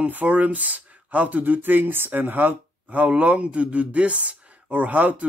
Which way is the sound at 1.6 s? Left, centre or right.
Right.